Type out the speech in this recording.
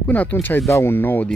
Până atunci îi dau un 9 din